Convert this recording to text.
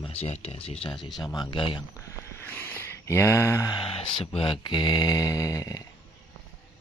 Masih ada sisa-sisa mangga yang ya sebagai.